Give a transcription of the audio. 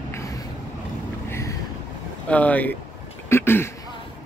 Ay.